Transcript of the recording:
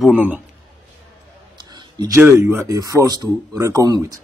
Unu nọ. Ijele, you are a force to reckon with.